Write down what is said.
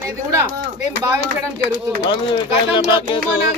అనేది కూడా మేము భావించడం జరుగుతుంది. గతంలో భూమా.